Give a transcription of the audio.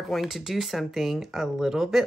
We're going to do something a little bit